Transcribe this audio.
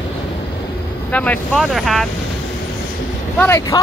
that my father had. But I